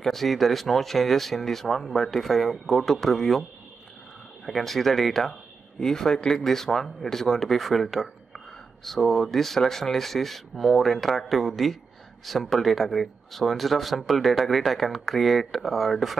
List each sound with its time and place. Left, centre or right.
0.0 s speech: centre
4.5 s speech: centre